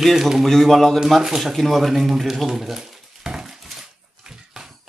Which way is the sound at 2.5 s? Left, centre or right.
Centre.